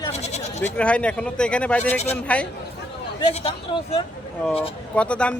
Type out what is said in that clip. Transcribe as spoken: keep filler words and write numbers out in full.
বিক্রি হয়নি এখনো। তো এখানে বাইরে রাখলেন ভাই? ও, কত দাম?